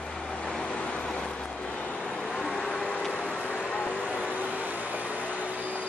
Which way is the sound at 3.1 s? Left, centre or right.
Left.